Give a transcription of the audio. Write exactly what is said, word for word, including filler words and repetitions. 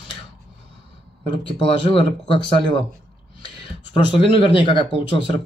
Рыбки положила, рыбку как солила. В прошлом виду, вернее, какая получилась рыбка.